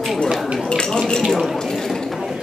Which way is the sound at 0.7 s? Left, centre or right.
Centre.